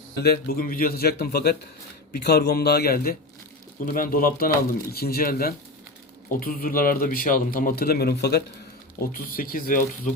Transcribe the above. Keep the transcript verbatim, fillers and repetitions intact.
Bugün video atacaktım fakat bir kargom daha geldi. Bunu ben dolaptan aldım, ikinci elden. otuz liralarda bir şey aldım, tam hatırlamıyorum fakat otuz sekiz veya otuz dokuz.